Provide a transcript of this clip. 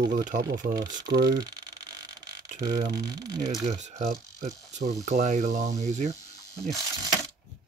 Over the top of a screw to just help it sort of glide along easier. Yeah.